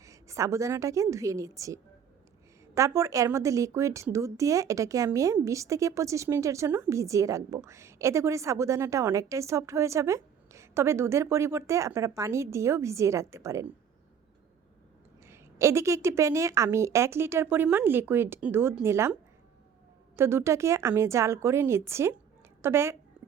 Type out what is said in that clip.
সাবুদানাটাকে ধুয়ে নিচ্ছি। তারপর এর মধ্যে লিকুইড দুধ দিয়ে এটাকে আমি 20 থেকে 25 মিনিটের জন্য ভিজিয়ে রাখবো। এতে করে সাবুদানাটা অনেকটাই সফট হয়ে যাবে। তবে দুধের পরিবর্তে আপনারা পানি দিয়েও ভিজিয়ে রাখতে পারেন। এদিকে একটি প্যানে আমি 1 লিটার পরিমাণ লিকুইড দুধ নিলাম। তো দুধটাকে আমি জাল করে নিচ্ছি। তবে